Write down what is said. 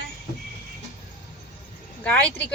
காயத்ரிக்கு.